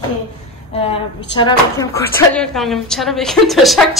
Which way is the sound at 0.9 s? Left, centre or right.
Centre.